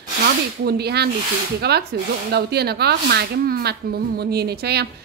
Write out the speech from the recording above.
Nó bị cùn, bị han, bị chỉ thì các bác sử dụng đầu tiên là các bác mài cái mặt 1000 này cho em.